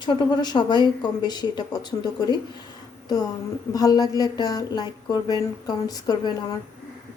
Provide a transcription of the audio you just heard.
ছোটো বড় সবাই কম বেশি এটা পছন্দ করি। তো ভাল লাগলে একটা লাইক করবেন, কমেন্টস করবেন, আমার।